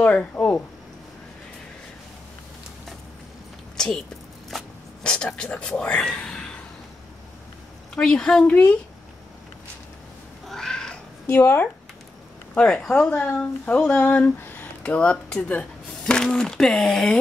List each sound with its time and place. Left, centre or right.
0.0 s speech: left
3.7 s a sound: centre
5.0 s speech: centre
7.9 s a woman's voice: centre
8.5 s speech: left
10.4 s cat: centre
11.2 s speech: left
12.5 s a woman's voice: centre
13.1 s speech: left; by 17.2 s centre